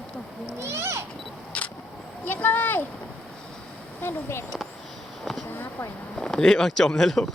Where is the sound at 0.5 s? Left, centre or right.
Right.